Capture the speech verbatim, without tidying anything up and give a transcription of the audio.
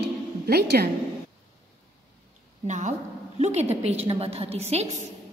Blyton. Now look at the page number thirty-six.